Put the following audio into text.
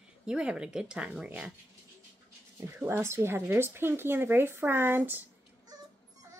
You were having a good time, weren't you? And who else do we have? There's Pinky in the very front.